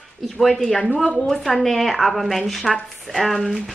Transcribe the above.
Ich wollte ja nur rosane, aber mein Schatz